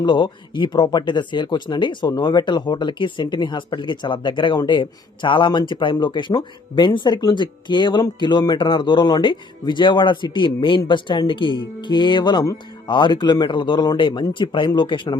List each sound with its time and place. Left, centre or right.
0.0 s speech: left